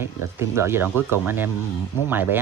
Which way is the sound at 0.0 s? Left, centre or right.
Centre.